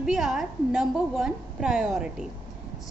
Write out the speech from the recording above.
Be our number one priority.